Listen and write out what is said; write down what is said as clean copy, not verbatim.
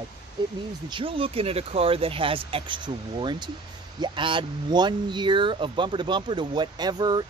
It means that you're looking at a car that has extra warranty. You add 1 year of bumper to bumper to whatever